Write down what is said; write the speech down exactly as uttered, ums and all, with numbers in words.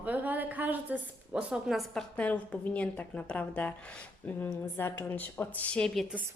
Ale każdy z osobna z partnerów powinien tak naprawdę mm, zacząć od siebie. To.